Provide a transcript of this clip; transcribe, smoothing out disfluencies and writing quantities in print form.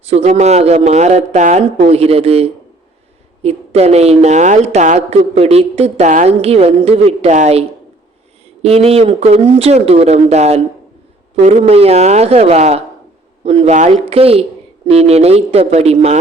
சுகமாக மாறத்தான் போகிறது. இத்தனை நாள் தாக்கு பிடித்து தாங்கி வந்துவிட்டாய். இனியும் கொஞ்சம் தூரம்தான். பொறுமையாக வா. உன் வாழ்க்கை நீ நினைத்தபடி.